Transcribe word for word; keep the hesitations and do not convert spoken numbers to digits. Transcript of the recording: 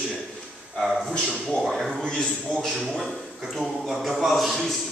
А, выше Бога. Я говорю, есть Бог живой, который отдавал жизнь.